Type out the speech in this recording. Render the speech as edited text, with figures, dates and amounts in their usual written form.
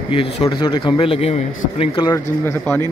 ये जो छोटे छोटे खंभे लगे हुए हैं स्प्रिंकलर जिनमें से पानी।